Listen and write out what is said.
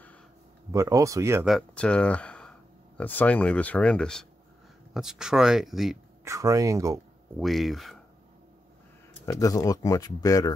But also, yeah, that sine wave is horrendous. Let's try the triangle wave. That doesn't look much better.